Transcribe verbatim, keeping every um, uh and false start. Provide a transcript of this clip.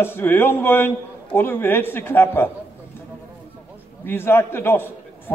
Was zu hören wollen, oder du hältst die Klappe. Wie sagte doch